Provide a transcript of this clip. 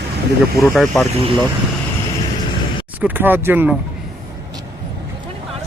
এদিকে পুরোটাই parking lot. Biscuit খাওয়ার জন্য।